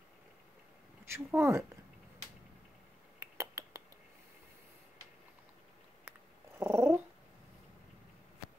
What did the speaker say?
What you want?